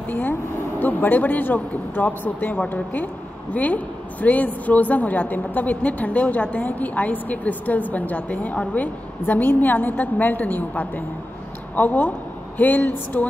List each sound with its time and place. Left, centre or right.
0.1 s a woman's voice: left